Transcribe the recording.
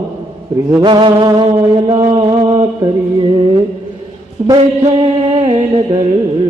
रिझवायला तरी ये बेचैन.